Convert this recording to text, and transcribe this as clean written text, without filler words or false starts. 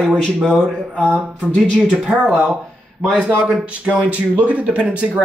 Evaluation mode from DGU to parallel. Mine is now going to look at the dependency graph.